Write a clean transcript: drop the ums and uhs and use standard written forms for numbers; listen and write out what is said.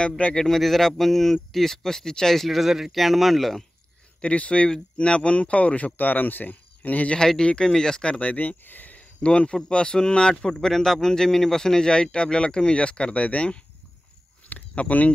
ब्रॅकेटमध्ये जर आपण 30, 35, 40 लिटर जर कॅन मांडलं तरी सोयीने आपण फवारू शकतो आरामसे. आणि ह्याची हाईट ही कमी जास्त करता येते. 2 फूटपासून 8 फूटपर्यंत आपण जमिनीपासून ह्याची हाईट आपल्याला कमी जास्त करता येते. आपण.